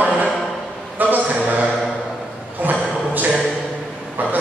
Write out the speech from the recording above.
Đó, nó có thể là không phải là bông sen mà có.